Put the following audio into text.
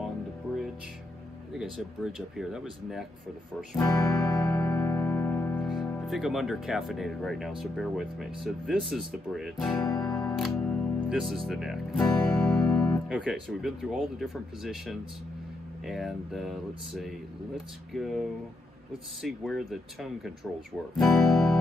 On the bridge, I think I said bridge up here. That was neck for the first one. I think I'm under caffeinated right now, so bear with me. So this is the bridge. This is the neck. Okay, so we've been through all the different positions, and let's see, let's see where the tone controls work.